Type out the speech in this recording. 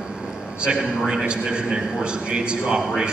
2nd Marine Expeditionary Force J2 Operation.